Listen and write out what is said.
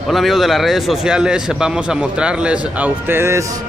Hola amigos de las redes sociales, vamos a mostrarles a ustedes.